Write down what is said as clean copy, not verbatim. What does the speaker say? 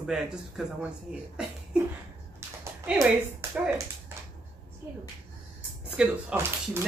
Bad just because I want to say it. Anyways, go ahead. Skittles. Skittles. Oh, she.